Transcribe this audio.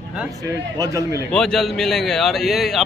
फिर से बहुत जल्द मिलेंगे, बहुत जल्द मिलेंगे। और ये।